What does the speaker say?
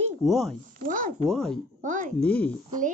Why؟ Why؟ Why؟ Why؟ ليه؟ ليه؟